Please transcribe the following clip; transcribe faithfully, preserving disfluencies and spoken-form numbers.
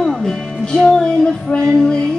Join the friendly.